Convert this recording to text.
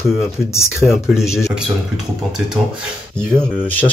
Un peu discret, un peu léger, pas qu'il soit non plus trop entêtant. L'hiver, je cherche.